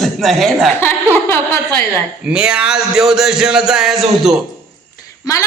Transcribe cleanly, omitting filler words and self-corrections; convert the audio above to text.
नाही ना. काय मला वाचायला? मी आज देवदर्शनाला जायचं होतो. मला.